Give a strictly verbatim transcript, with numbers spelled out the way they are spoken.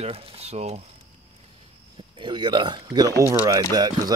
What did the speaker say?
So we gotta we gotta override that because.